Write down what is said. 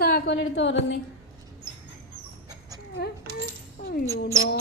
താക്കോലെടുത്ത് തുറന്നേ. അയ്യോടോ.